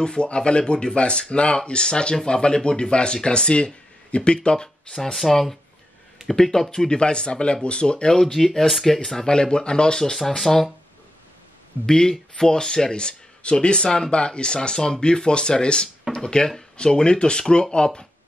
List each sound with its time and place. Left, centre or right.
0.0 s speech: left
5.1 s speech: centre
9.2 s speech: left
10.1 s speech: centre
11.8 s speech: left
12.9 s speech: left